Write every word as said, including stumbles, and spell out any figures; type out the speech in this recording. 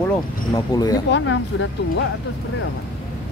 lima puluh ya. Ini pohon memang sudah tua atau seperti apa?